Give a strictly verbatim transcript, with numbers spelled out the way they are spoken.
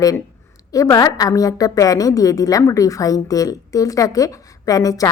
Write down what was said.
এবার আমি একটা প্যানে দিয়ে দিলাম রিফাইন তেল। তেলটাকে প্যানে।